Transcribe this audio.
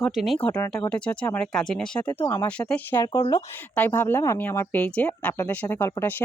ঘটেনি, ঘটনাটা ঘটেছে হচ্ছে আমার এক কাজিনের সাথে। তো আমার সাথে শেয়ার করলো, তাই ভাবলাম আমি আমার পেজে আপনাদের সাথে গল্পটা শেয়ার।